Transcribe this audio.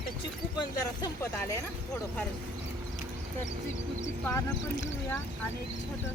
तर चिकू पण जरा संपत आले ना थोडंफार. तर चिकूची पानं पण घेऊया आणि एक छोटं.